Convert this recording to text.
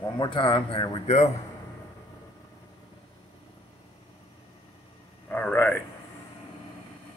One more time. Here we go. All right.